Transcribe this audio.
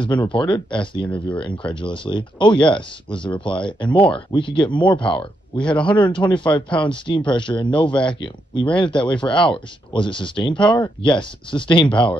Has been reported? Asked the interviewer incredulously. Oh, yes, was the reply, and more. We could get more power. We had 125 pounds steam pressure and no vacuum. We ran it that way for hours. Was it sustained power? Yes, sustained power.